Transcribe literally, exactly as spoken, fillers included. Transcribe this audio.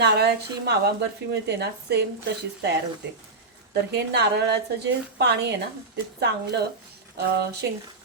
नारळाची मावा बर्फी मिळते ना, सेम तशीच तयार होते. तर हे नारळाचं जे पाणी आहे ना, ते चांगलं शेंग.